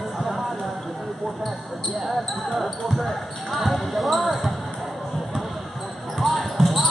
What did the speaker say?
4 packs. Yeah. 4 packs.